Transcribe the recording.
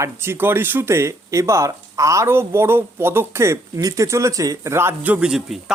আরজিকর ইস্যুতে এবার আরও বড় পদক্ষেপ নিতে চলেছে রাজ্য বিজেপি।